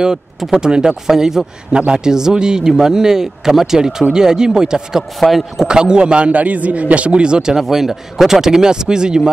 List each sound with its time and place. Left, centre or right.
0.4 s speech: centre
1.7 s speech: right
2.0 s speech: centre
5.2 s a man's voice: centre
5.7 s speech: centre
7.5 s speech: centre